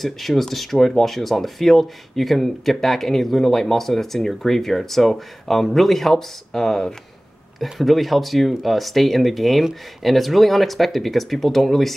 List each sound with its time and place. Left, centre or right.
0.0 s speech: centre